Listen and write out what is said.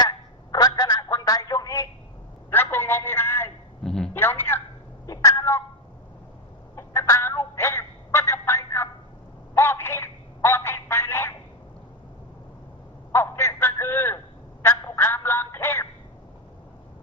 ลักษณะคนไทยช่วงนี้ แล้วก็งมงาย อือฮึ เดี๋ยวเนี้ย ตาลอก ตาลูกเทพก็จะไปกับ พ่อเทพพ่อเทพไปแล้ว พ่อเทพก็คือจตุคามรามเทพ